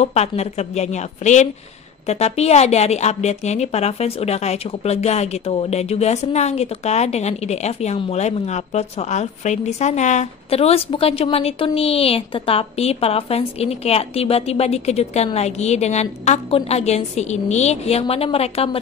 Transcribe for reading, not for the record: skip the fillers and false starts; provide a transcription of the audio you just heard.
Partner kerjanya Freen. Tetapi ya dari update-nya ini para fans udah kayak cukup lega gitu dan juga senang gitu kan dengan IDF yang mulai mengupload soal Freen di sana. Terus bukan cuman itu nih, tetapi para fans ini kayak tiba-tiba dikejutkan lagi dengan akun agensi ini yang mana mereka.